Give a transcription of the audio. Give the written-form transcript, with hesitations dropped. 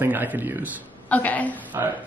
Thing I could use. Okay. All right.